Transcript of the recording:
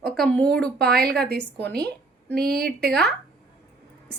ఒక 3 పాయలుగా తీసుకొని నీట్గా.